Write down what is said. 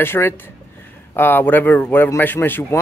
Measure it, whatever measurements you want.